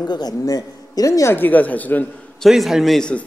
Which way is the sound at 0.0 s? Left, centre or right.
Left.